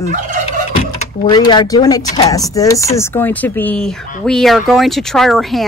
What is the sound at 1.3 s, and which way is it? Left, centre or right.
Speech, centre.